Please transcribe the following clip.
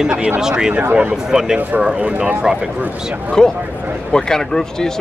Into the industry in the form of funding for our own nonprofit groups. Cool. What kind of groups do you support?